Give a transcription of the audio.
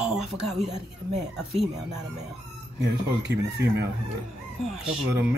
Oh, I forgot we got to get a male, a female, not a male. Yeah, you're supposed to keep it a female, but a couple of them.